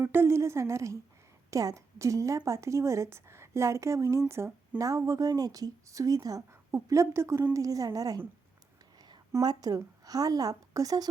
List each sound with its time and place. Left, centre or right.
0.0 s a woman's voice: right
4.8 s a woman's voice: right
6.5 s a woman's voice: right
9.4 s a woman's voice: right